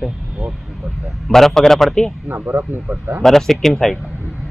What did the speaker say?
बहुत ठंड पड़ता है। बर्फ़ वगैरह पड़ती है? ना, बर्फ नहीं पड़ता। बर्फ़ सिक्किम साइड।